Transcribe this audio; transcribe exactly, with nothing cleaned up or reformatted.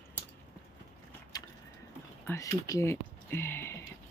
Así que eh,